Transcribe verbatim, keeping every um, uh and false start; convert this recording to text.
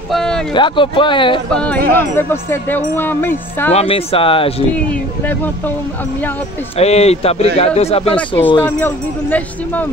Eu acompanho, é. Acompanho. Uma vez você deu uma mensagem. Uma mensagem. Que levantou a minha autoestima. Eita, obrigado, Deus abençoe. Para quem está me ouvindo neste momento.